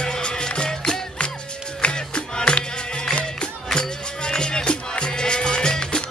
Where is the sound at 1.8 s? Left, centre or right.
Left.